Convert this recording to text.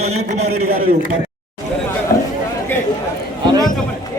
అనిల్ కుమార్ రెడ్డి గారు.